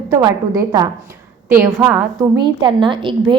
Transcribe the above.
वाटू देता, तेव्हा तुम्ही त्यांना एक भेट.